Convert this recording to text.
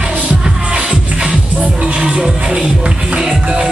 Sergio play your piano.